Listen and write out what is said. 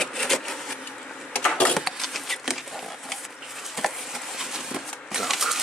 Так.